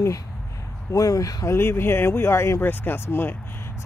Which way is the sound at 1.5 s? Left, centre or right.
Left.